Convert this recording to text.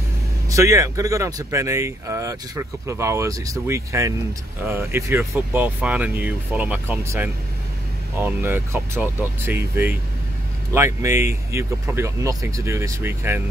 So yeah, I'm going to go down to Benny just for a couple of hours. It's the weekend. If you're a football fan and you follow my content on coptalk.tv, like me, you've probably got nothing to do this weekend.